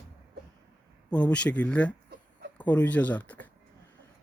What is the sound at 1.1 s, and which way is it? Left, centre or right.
A man's voice, centre.